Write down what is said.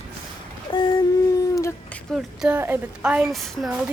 Yok burada, evet, aynısını aldı.